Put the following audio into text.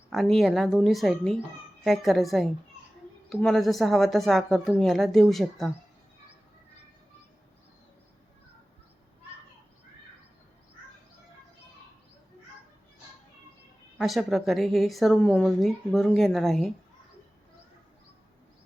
आणि याला दोन्ही साईडनी पॅक करायचं आहे. तुम्हाला जसा हवा तसा आकार तुम्ही याला देऊ शकता. अशा प्रकारे हे सर्व मोमोज मी भरून घेणार आहे.